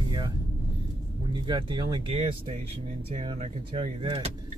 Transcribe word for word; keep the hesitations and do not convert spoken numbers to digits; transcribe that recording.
Uh, when you got the only gas station in town, I can tell you that.